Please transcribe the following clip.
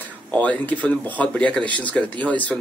और इनकी फिल्म बहुत बढ़िया कलेक्शंस करती है और इस फिल्म।